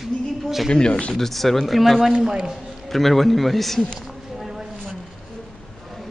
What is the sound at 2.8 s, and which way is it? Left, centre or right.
Speech, centre.